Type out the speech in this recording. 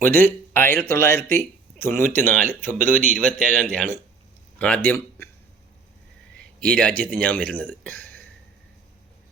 ഒരു 1994 ഫെബ്രുവരി 27-ാം തീയതിയാണ് ആദ്യം ഈ രാജ്യത്ത് ഞാൻ വരുന്നത്.